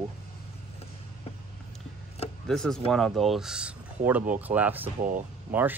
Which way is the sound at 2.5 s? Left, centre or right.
Centre.